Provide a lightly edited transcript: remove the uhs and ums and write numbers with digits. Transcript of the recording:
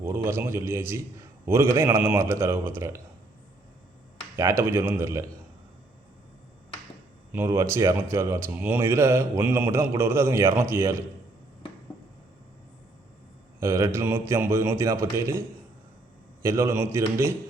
ஒரு வருஷமாக சொல்லியாச்சு, ஒரு கதையும் நடந்த மாதிரி இல்லை. தரவுக்குளத்தில் யார்கிட்ட போய் சொல்லணும்னு தெரில. 100 வாட்ஸு, 207 வாட்ஸு, மூணு இதில் ஒன்றில் மட்டும் தான் கூட வருது, அதுவும் 207. ரெட்டில் 150, 147, எல்லோவில் 102.